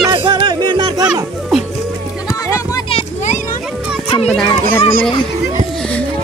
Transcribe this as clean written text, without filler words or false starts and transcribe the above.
सम्पदा 11 नम्बर।